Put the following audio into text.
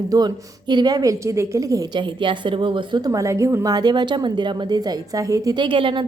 2 हिरव्या वेलची देखील घ्यायच्या आहेत. या सर्व वस्तू तुम्हाला घेऊन महादेवाच्या मंदिरामध्ये जायचं आहे. तिथे गेल्यानंतर.